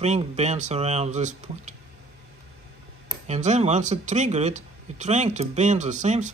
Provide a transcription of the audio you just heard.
Spring bends around this point. And then once it triggered, it's trying to bend the same.